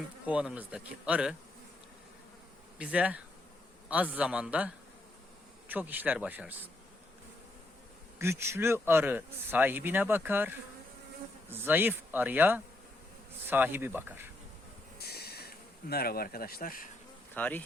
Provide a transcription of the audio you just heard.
Kovanımızdaki arı bize az zamanda çok işler başarsın. Güçlü arı sahibine bakar, zayıf arıya sahibi bakar. Merhaba arkadaşlar. Tarih.